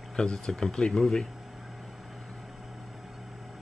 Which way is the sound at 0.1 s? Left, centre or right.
Left.